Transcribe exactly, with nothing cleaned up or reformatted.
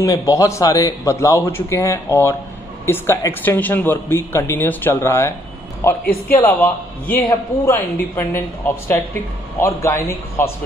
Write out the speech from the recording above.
में बहुत सारे बदलाव हो चुके हैं और इसका एक्सटेंशन वर्क भी कंटिन्यूस चल रहा है। और इसके अलावा ये है पूरा इंडिपेंडेंट ऑब्स्टेट्रिक और गायनिक हॉस्पिटल।